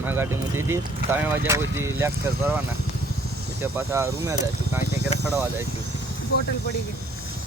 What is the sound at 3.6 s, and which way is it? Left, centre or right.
Speech, centre.